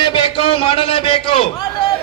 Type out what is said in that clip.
ಬೇಕು, ಮಾಡಲೇಬೇಕು.